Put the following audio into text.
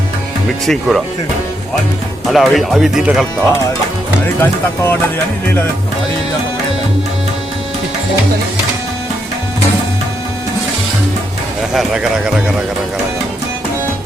Mixing కూర అంటే అవి దీంట్లో కలుపుతావా? అది గంజి తక్కువ పడ్డది కానీ నీళ్ళు వేస్తాం. అది ఇది అంత ఒకటే. రగ రగ రగ రగ రగ రగ.